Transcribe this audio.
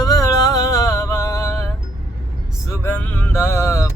वळावा Sugandha.